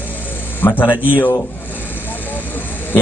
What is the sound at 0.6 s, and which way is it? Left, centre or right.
Speech, left.